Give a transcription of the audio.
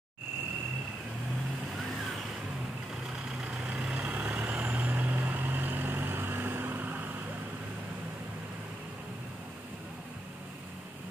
(no speech)